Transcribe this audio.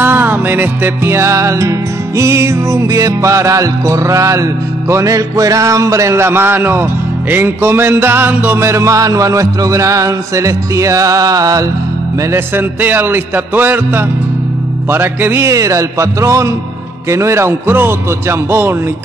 En este pial y rumbié para el corral con el cuerambre en la mano, encomendándome, hermano, a nuestro gran celestial. Me le senté a lista tuerta para que viera el patrón que no era un croto chambón ni.